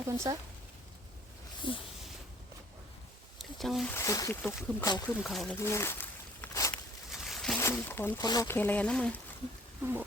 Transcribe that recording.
เพิ่นซะ คือจังฝนสิตกครึ้มเขาครึ้มเขาแล้วพี่น้อง มันขอนโลเคแลนะมึง บ่